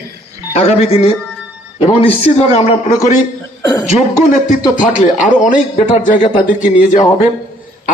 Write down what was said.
আগামী দিনে। এবং নিশ্চিতভাবে আমরা মনে করি যোগ্য নেতৃত্ব থাকলে আরো অনেক বেটার জায়গা তাদেরকে নিয়ে যাওয়া হবে।